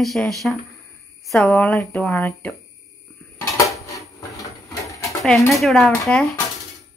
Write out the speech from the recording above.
ശേഷം സവാള ഇട്ട് വഴറ്റും. അപ്പം എണ്ണ ചൂടാവട്ടെ.